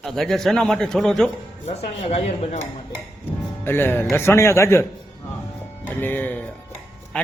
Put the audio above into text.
આ ગાજર શેના માટે છોલો છો? લસણિયા ગાજર બનાવવા માટે. એટલે લસણિયા ગાજર? હા. એટલે.